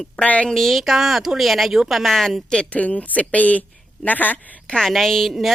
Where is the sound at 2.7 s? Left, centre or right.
Left.